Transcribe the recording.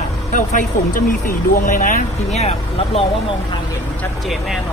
ถ้าไฟสูงจะมี4ดวงเลยนะ ทีเนี้ยรับรองว่ามองทางเห็นชัดเจนแน่นอน